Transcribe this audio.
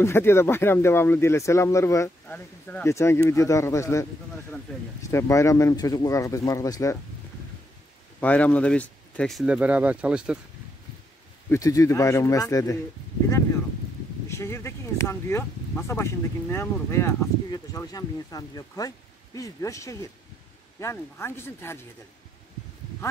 Medyada bayram devamlı diye selamları var. Aleykümselam. Geçenki videoda arkadaşlar. Biz onlara selam söylüyor. İşte Bayram benim çocukluk arkadaşım arkadaşlar. Bayramla da biz tekstille beraber çalıştık. Ütücüydü Bayram'ın Yani şimdi ben, mesleği. Bilemiyorum. Şehirdeki insan diyor, masa başındaki memur veya asgari ücretle çalışan bir insan diyor köy, biz diyor şehir. Yani hangisini tercih edelim?